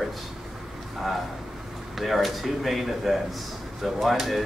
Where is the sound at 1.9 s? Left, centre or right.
Centre.